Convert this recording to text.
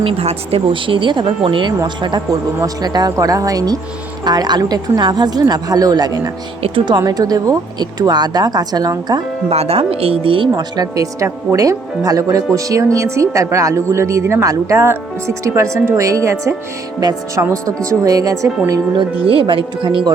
আমি ভাজতে বসিয়ে দিয়ে তারপর পনিরের মশলাটা করব। মশলাটা করা হয়নি। আর আলুটা একটু না ভাজলে না ভালোও লাগে না। একটু টমেটো দেবো, একটু আদা, কাঁচা লঙ্কা, বাদাম, এই দিয়েই মশলার পেস্টটা করে ভালো করে কষিয়েও নিয়েছি। তারপর আলুগুলো দিয়ে দিলাম। আলুটা 60% হয়েই গেছে, ব্যাস সমস্ত কিছু হয়ে গেছে। পনিরগুলো দিয়ে এবার একটুখানি।